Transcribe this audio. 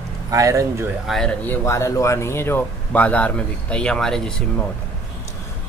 Iron जो है, iron ये वाला लोहा नहीं है जो बाज़ार में बिकता है, ये हमारे जिस्म में होता है।